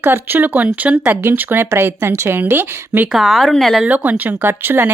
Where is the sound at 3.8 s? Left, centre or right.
Right.